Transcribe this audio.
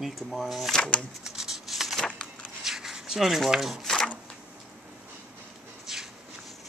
Of mine, actually. So anyway.